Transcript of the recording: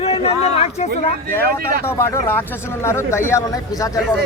దేవతలతో పాటు రాక్షసులు ఉన్నారు, దయ్యాలు ఉన్నాయి, పిశాచాలు కూడా.